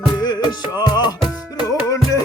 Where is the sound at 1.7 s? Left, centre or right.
Left.